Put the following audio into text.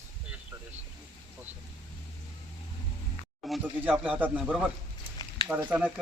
Yes sir, yes sir, हो sir. म्हणतो की जे आपल्या हातात नाही, बरोबर? काल अचानक.